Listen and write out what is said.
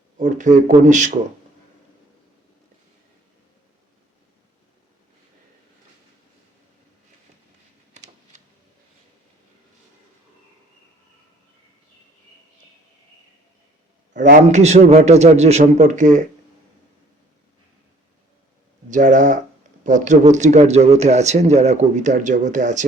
ওরফে কনিষ্ক। রামকিশোর ভট্টাচার্য সম্পর্কে যারা পত্রপত্রিকার জগতে আছেন, যারা কবিতার জগতে আছেন।